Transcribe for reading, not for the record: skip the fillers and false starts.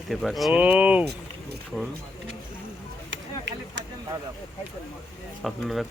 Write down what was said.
দেখতে পাচ্ছেন, দেখুন আপনারা।